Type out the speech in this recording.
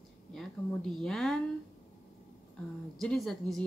Ya, kemudian jenis zat gizi.